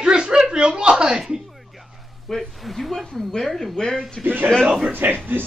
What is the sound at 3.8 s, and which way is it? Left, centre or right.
Speech, centre.